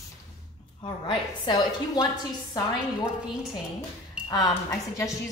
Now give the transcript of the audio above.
All right, so if you want to sign your painting, I suggest